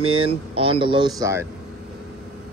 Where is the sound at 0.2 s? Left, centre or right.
Centre.